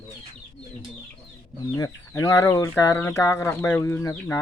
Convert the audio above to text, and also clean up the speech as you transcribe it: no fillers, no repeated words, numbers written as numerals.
Anong araw, karaw nagkakrak ba yun na?